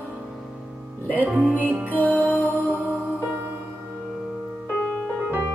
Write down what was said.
Let me go.